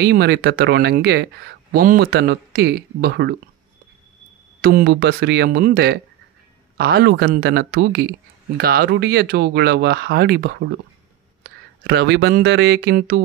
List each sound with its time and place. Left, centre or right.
0.0 s speech: right
4.6 s speech: right